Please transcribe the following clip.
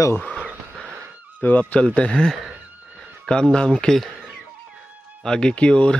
तो अब चलते हैं कामधाम के आगे की ओर।